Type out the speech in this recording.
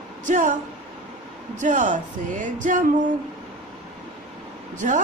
ज से जमुन। ज।